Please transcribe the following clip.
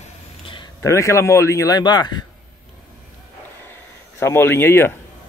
Tá vendo aquela molinha lá embaixo? Essa molinha aí, ó.